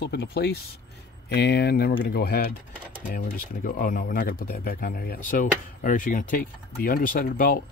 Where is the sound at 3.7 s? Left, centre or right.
Left.